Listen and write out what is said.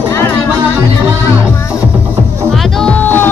Aduh.